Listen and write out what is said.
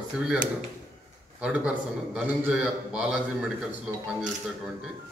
Civilian third person Dhanunjaya Balaji మెడికల్స్లో పనిచేసేటువంటి.